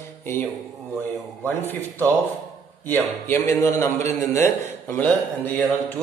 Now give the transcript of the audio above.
ഈ 1/5 of M, M എന്ന് പറഞ്ഞ നമ്പറിൽ നിന്ന് നമ്മൾ എന്ത് ചെയ്യണം? ടു.